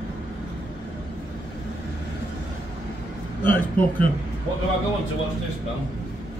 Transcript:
That is pucker. What do I go on to watch this, man?